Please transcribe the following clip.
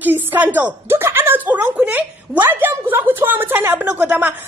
Scandal. Duka ana tsoron ku ne? Wajen ku za ku tawa mutane abin da ku dama.